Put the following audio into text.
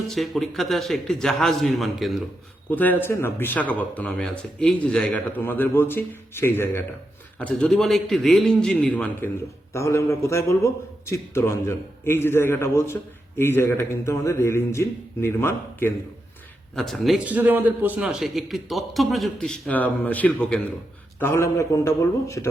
হচ্ছে পরীক্ষাতে আসে একটি জাহাজ নির্মাণ কেন্দ্র, কোথায় আছে না বিশাখাপত্তনমে আছে। এই যে জায়গাটা তোমাদের বলছি সেই জায়গাটা। আচ্ছা, যদি বলে একটি রেল ইঞ্জিন নির্মাণ কেন্দ্র, তাহলে আমরা কোথায় বলবো? চিত্তরঞ্জন। এই যে জায়গাটা বলছো, এই জায়গাটা কিন্তু আমাদের রেল ইঞ্জিন নির্মাণ কেন্দ্র। আচ্ছা, নেক্সট যদি আমাদের প্রশ্ন আসে একটি তথ্য প্রযুক্তি শিল্প কেন্দ্র, তাহলে আমরা কোনটা বলবো? সেটা